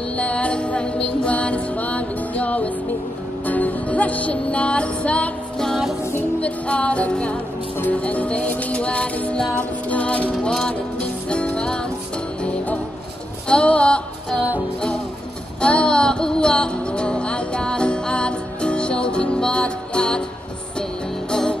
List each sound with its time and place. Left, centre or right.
0.2 s music: left
6.4 s music: left
13.5 s music: centre
15.6 s music: centre
21.3 s music: centre